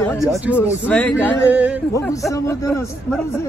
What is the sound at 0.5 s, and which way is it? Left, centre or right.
Carnatic music, centre.